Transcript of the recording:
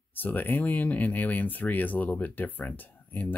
So the alien in Alien 3 is a little bit different in